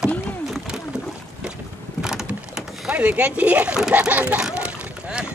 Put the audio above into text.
Pai de cachi.